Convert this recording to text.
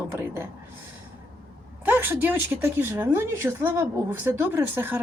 Прийде. Так що, дівчатки, так і живемо. Ну нічого, слава Богу, все добре, все хорошо.